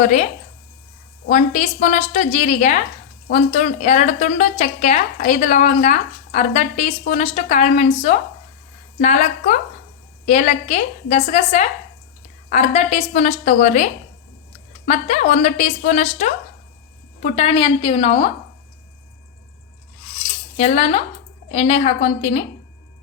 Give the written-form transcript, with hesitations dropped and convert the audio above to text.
ರೀ. 1 ಟೀ ಸ್ಪೂನಷ್ಟು ಜೀರಿಗೆ, ಒಂದು ತುಂಡು, 2 ತುಂಡು ಚಕ್ಕೆ, 5 ಲವಂಗ, ಅರ್ಧ ಟೀ ಸ್ಪೂನಷ್ಟು ಕಾಳುಮೆಣಸು, 4 ಏಲಕ್ಕಿ, ಗಸಗಸೆ ಅರ್ಧ ಟೀ ಸ್ಪೂನಷ್ಟು ತಗೋರಿ. ಮತ್ತು 1 ಟೀ ಸ್ಪೂನಷ್ಟು ಪುಟಾಣಿ ಅಂತೀವಿ ನಾವು. ಎಲ್ಲನೂ ಎಣ್ಣೆಗೆ ಹಾಕ್ಕೊತೀನಿ.